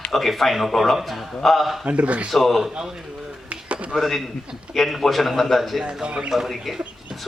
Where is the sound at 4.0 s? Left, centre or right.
Centre.